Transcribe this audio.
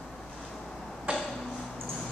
(no speech)